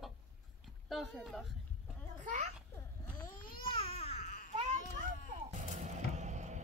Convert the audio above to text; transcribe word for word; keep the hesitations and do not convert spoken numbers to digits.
داخل داخل.